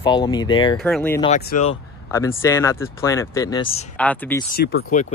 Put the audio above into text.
Follow me there. Currently in Knoxville. I've been staying at this Planet Fitness. I have to be super quick.